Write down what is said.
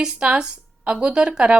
तास अगोदर करावा.